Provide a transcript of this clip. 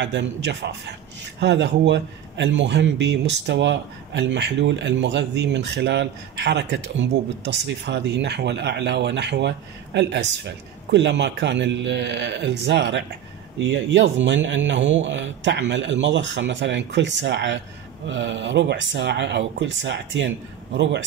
عدم جفافها. هذا هو المهم بمستوى المحلول المغذي من خلال حركة أنبوب التصريف هذه نحو الأعلى ونحو الأسفل. كلما كان الزارع يضمن أنه تعمل المضخة مثلا كل ساعة ربع ساعة أو كل ساعتين ربع.